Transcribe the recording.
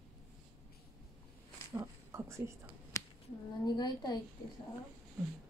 あ、覚醒した。何が痛いってさ。うん。